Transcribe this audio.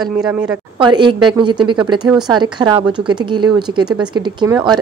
अलमीरा में रख, और एक बैग में जितने भी कपड़े थे वो सारे ख़राब हो चुके थे, गीले हो चुके थे बस की डिक्की में। और